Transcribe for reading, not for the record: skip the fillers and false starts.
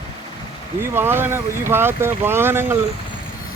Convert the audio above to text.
ഈ ഭാഗത്ത് വാഹനങ്ങൾ.